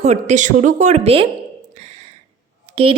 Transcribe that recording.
ঘটতে শুরু করবে।